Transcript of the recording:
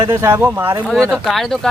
સાહેબ હો, મારે હવે તો કાઢ તો.